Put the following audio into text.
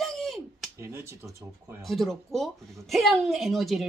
에너지도 좋고요. 부드럽고 그리고 태양 에너지를.